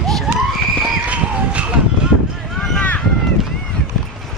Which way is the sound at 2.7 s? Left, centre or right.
Left.